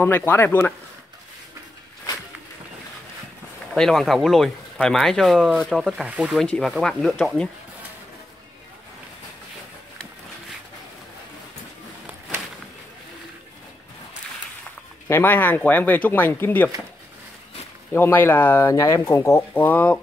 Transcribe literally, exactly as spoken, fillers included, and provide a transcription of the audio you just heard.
Hôm nay quá đẹp luôn ạ. Đây là hoàng thảo u lồi, thoải mái cho cho tất cả cô chú anh chị và các bạn lựa chọn nhé. Ngày mai hàng của em về Trúc Mành Kim Điệp. Thì hôm nay là nhà em còn có, có.